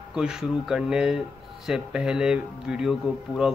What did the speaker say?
को शुरू करने से पहले वीडियो को पूरा।